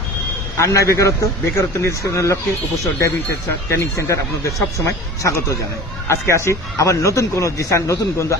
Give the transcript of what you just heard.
আর নয় বেকারত্ব, বেকারত্ব নিরসনের লক্ষ্যে উপশহর driving training centre আপনাদের সবসময় স্বাগত জানাই। আজকে আসি আবার নতুন কোনো দিশা, নতুন কোনো।